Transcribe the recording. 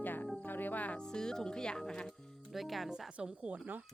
จะเขาเรียกว่าซื้อถุงขยะนะคะ โดยการสะสมขวดเนาะ